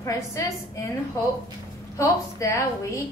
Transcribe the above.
Crisis in hopes that we